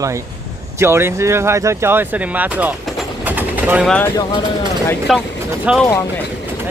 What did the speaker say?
9049快车交汇408次哦，408就好了，台东的车王哎。